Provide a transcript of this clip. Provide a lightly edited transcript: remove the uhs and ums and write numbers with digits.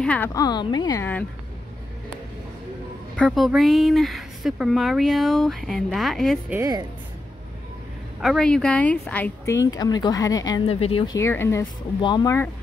Have, oh man, Purple Rain, Super Mario, and that is it. All right, you guys, I think I'm gonna go ahead and end the video here in this Walmart.